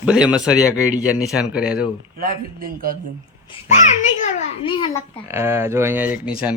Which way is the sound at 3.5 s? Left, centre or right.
Left.